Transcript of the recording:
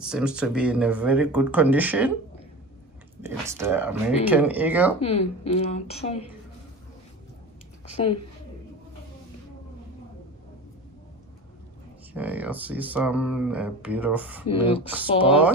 Seems to be in a very good condition. It's the American Eagle. True. True. Okay, you'll see some a bit of milk spot.